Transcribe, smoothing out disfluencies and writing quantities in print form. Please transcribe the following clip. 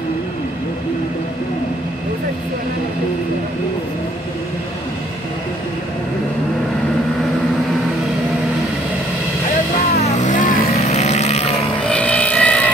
Ayo, Bang.